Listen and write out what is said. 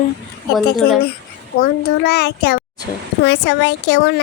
বন্ধুরা। বন্ধুরা, তোমরা সবাই কেমন?